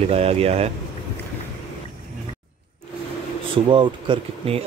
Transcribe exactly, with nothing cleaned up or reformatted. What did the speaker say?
लगाया गया है। सुबह उठकर कितनी।